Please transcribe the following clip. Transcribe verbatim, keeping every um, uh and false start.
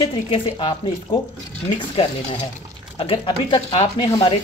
अच्छे तरीके से आपने इसको मिक्स कर लेना है। अगर अभी तक आपने हमारे।